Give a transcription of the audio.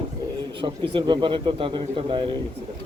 সব কিছুর ব্যাপারে তো তাদের একটা দায় রয়ে গেছে।